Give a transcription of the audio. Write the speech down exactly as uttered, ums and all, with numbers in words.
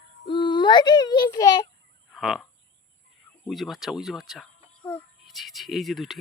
মরে গেছে। হ্যাঁ, ওই যে বাচ্চা, ওই যে বাচ্চা, এই যে, এই যে, এই যে দুইটা।